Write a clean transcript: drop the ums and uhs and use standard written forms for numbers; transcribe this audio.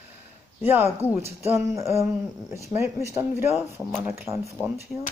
Ja, gut, dann ich melde mich dann wieder von meiner kleinen Front hier.